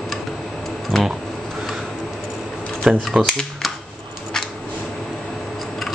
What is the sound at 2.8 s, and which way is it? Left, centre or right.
Speech, centre.